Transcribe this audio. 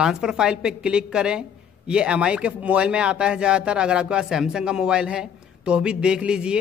Transfer file पे click करें। ये MI के मोबाइल में आता है ज़्यादातर, अगर आपके पास सैमसंग का मोबाइल है तो भी देख लीजिए।